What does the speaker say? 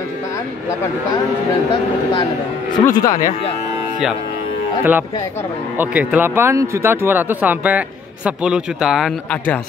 Jutaan, 8 jutaan, 9 jutaan, 10 jutaan itu. 10 jutaan ya? Ya. Siap. 3 ekor. Oke, 8 juta 200 sampai 10 jutaan ada.